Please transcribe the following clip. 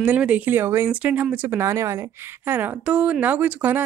में देख ही लिया होगा, इंस्टेंट हम इसे बनाने वाले हैं, है ना। तो ना कोई सुखाना।